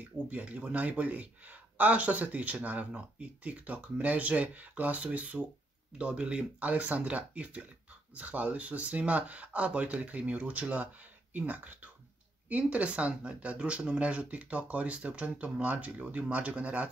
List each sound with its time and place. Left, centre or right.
0.3 s speech: right